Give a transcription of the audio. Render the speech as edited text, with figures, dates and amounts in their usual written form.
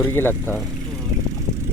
मुरगी लागता.